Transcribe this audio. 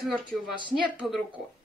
Отвертки у вас нет под рукой.